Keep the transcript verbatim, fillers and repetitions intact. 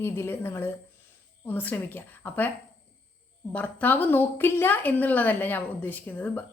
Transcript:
രീതിയിൽ നിങ്ങൾ ഒന്ന് ശ്രമിക്കുക. അപ്പം ഭർത്താവ് നോക്കില്ല എന്നുള്ളതല്ല ഞാൻ ഉദ്ദേശിക്കുന്നത്.